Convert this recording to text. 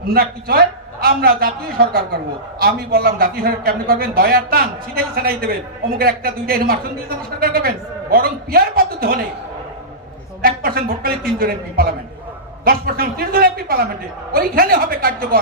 ওনারা কি চায়? আমরা জাতীয় সরকার করব। আমি বললাম জাতীয় সরকার কেমন করবেন? দয়ার টান সিটাই সেটাই দেবেন, অমুকের একটা দুইটা এরকম আসন দিয়ে জাতীয় সরকার করবেন। বরং পিয়ার পদ্ধতি হলে 1% ভোট পেলে 3 জন এমপি পার্লামেন্ট, 10% 3 জন এমপি পার্লামেন্টে, ওইখানে হবে কার্যকর।